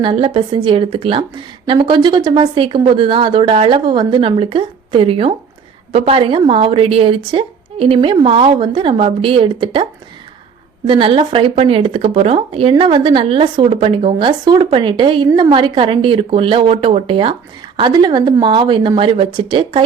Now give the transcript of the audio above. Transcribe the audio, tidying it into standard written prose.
நல்லா பிசைஞ்சு எடுத்துக்கலாம். நம்ம கொஞ்சம் கொஞ்சமாக சேர்க்கும் போது தான் அதோட அளவு வந்து நம்மளுக்கு தெரியும். இப்போ பாருங்கள், மாவு ரெடி ஆயிடுச்சு. இனிமேல் மாவு வந்து நம்ம அப்படியே எடுத்துட்டு இதை நல்லா ஃப்ரை பண்ணி எடுத்துக்க போகிறோம். எண்ணெய் வந்து நல்லா சூடு பண்ணிக்கோங்க. சூடு பண்ணிவிட்டு இந்த மாதிரி கரண்டி இருக்கும்ல ஓட்டை ஓட்டையாக, அதில் வந்து மாவை இந்த மாதிரி வச்சுட்டு கை